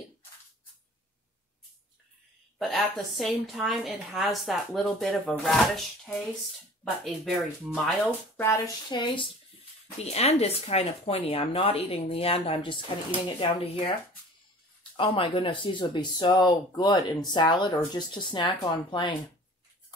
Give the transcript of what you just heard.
But at the same time, it has that little bit of a radish taste, but a very mild radish taste. The end is kind of pointy. I'm not eating the end. I'm just kind of eating it down to here. Oh my goodness, these would be so good in salad or just to snack on plain.